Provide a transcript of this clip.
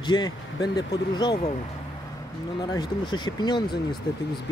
Gdzie będę podróżował? No na razie to muszę się pieniądze niestety uzbierać.